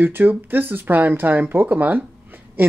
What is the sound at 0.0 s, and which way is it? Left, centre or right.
Speech, right.